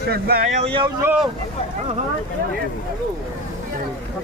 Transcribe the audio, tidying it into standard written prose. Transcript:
ભાઈ, અહીંયા આવજો.